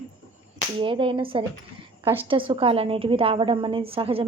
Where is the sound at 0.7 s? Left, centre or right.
Centre.